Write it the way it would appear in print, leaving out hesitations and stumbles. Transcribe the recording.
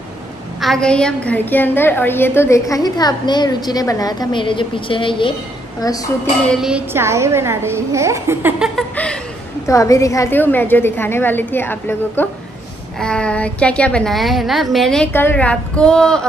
आ गई अब घर के अंदर, और ये तो देखा ही था आपने, रुचि ने बनाया था मेरे जो पीछे है ये, और श्रुति मेरे लिए चाय बना रही है। तो अभी दिखाती हूँ मैं जो दिखाने वाली थी आप लोगों को क्या क्या बनाया है ना। मैंने कल रात को।